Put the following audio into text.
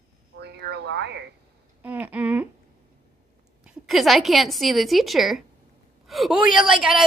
Well, you're a liar. Mm-mm. Because I can't see the teacher. Oh, yes, I can. I